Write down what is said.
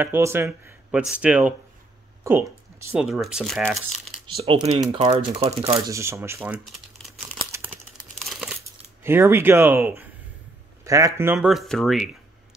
Wilson, but still cool. Just love to rip some packs. Just opening cards and collecting cards is just so much fun. Here we go. Pack number 3.